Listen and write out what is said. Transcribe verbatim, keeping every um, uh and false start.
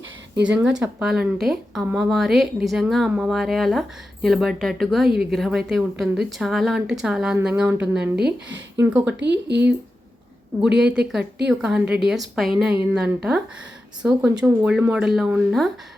నిజంగా చెప్పాలంటే అమ్మవారే, నిజంగా అమ్మవారే అలా నిలబడ్డట్టుగా ఈ విగ్రహం అయితే ఉంటుంది. చాలా అంటే చాలా అందంగా ఉంటుందండి. ఇంకొకటి, ఈ గుడి అయితే కట్టి ఒక హండ్రెడ్ ఇయర్స్ పైన అయిందంట. సో కొంచెం ఓల్డ్ మోడల్లో ఉన్న.